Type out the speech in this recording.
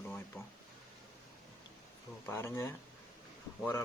இப்போ. ஸோ பாருங்கள், ஓவரால்.